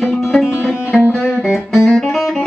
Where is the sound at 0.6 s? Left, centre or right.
Left.